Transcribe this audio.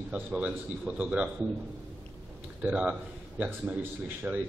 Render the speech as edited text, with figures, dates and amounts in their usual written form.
A slovenských fotografů, která, jak jsme již slyšeli,